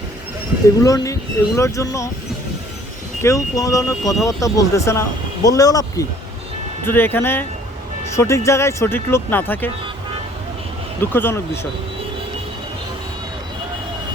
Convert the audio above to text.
এগুলোর জন্য কেউ কোনো ধরনের কথাবার্তা বলতেছে না। বললেও লাভ কি, যদি এখানে সঠিক জায়গায় সঠিক লোক না থাকে? দুঃখজনক বিষয়।